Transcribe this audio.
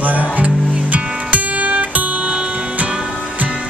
Black.